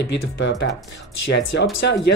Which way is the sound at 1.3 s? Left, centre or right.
Left.